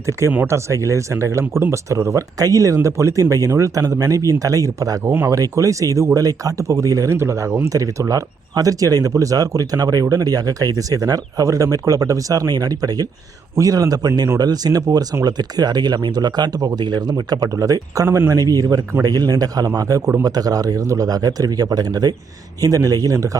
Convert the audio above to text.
Motor சைக்கிளில் சென்ற இளம் குடும்பஸ்தர் ஒருவர் கையில் இருந்த பொலித்தீன் பையினுள் தனது மனைவியின் தலை இருப்பதாகவும் அவரை கொலை செய்து உடலை காட்டுப்பகுதியில் எறிந்துள்ளதாகவும் தெரிவித்துள்ளார். அதிர்ச்சியடைந்த போலீசார் குறித்த நபரை உடனடியாக கைது செய்தனர். அவரிடம் மேற்கொள்ளப்பட்ட விசாரணையின் அடிப்படையில் உயிரிழந்த பெண்ணின் உடல் சின்ன பூவரசங்குளத்திற்கு அருகில் அமைந்துள்ள காட்டுப்பகுதியிலிருந்து மீட்கப்பட்டுள்ளது. கணவன் மனைவி இருவருக்கும் இடையில் நீண்ட காலமாக குடும்ப தகராறு இருந்துள்ளதாக தெரிவிக்கப்படுகின்றது. இந்த நிலையில் இன்று